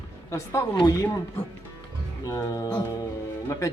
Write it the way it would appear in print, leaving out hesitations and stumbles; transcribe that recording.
Ставимо їм на 5.